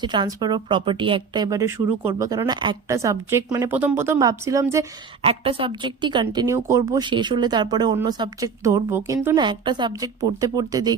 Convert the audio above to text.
Transfer of property একটা এবারে শুরু করবো, কেননা একটা সাবজেক্ট মানে প্রথম প্রথম ভাবছিলাম যে একটা সাবজেক্টই কন্টিনিউ করব, শেষ হলে তারপরে অন্য সাবজেক্ট ধরবো, কিন্তু না, একটা সাবজেক্ট পড়তে পড়তে।